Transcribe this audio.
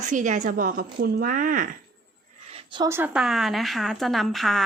สิทธิ์อยากจะบอกกับคุณว่า โชคชะตานะคะจะนำพา